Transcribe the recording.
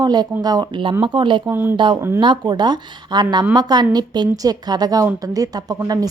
నమ్మకం లేకుండా ఉన్నా కూడా ఆ నమ్మకాన్ని పెంచే కథగా ఉంటుంది. తప్పకుండా మిస్.